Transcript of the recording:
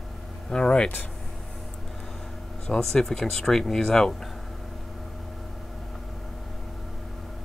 All right, so let's see if we can straighten these out.